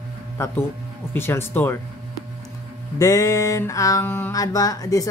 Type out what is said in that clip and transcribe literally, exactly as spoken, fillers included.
Tattoo Official Store. Then ang adva-